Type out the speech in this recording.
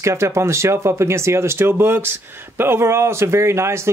Scuffed up on the shelf up against the other steelbooks. But overall, it's a very nice